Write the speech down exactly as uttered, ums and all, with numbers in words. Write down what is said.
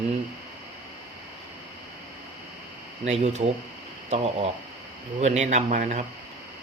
ใน YouTube ต้องเอาออกเพื่อนแนะนำมานะครับ